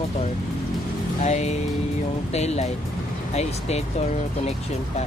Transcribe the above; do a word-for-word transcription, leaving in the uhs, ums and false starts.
Motor ay yung tail light ay stator connection pa.